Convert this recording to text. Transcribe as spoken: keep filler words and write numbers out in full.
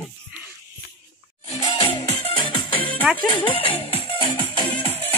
Racun, Bu.